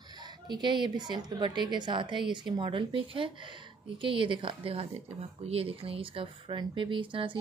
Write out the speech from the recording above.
ठीक है। ये भी सिल्क दुपट्टे के साथ है, ये इसकी मॉडल पिक है, ठीक है। ये दिखा देती हूँ आपको, ये देख लें, इसका फ्रंट पे भी इस तरह से।